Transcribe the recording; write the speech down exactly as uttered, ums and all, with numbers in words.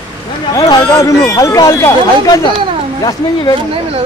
Ma'am हल्का remove, हल्का हल्का हल्का सा। यास्मीन जी वेट। नहीं मिला।